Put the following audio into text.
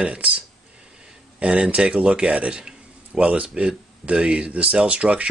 Minutes, and then take a look at it. Well, the cell structure.